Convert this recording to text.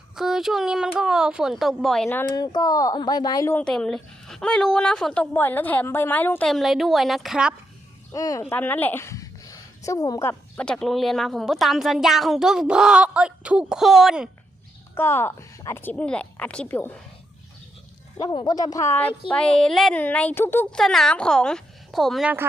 คือช่วงนี้มันก็ฝนตกบ่อยนั้นก็ใบไม้ร่วงเต็มเลย ไม่รู้นะฝนตกบ่อยแล้วแถมใบไม้ร่วงเต็มเลยด้วยนะครับ ตามนั้นแหละ ซึ่งผมกลับมาจากโรงเรียนมาผมก็ตามสัญญาของทุกพ่อเอ้ยทุกคน ก็อัดคลิปนี่แหละ อัดคลิปอยู่ แล้วผมก็จะพาไปเล่นในทุกๆสนามของผมนะคะ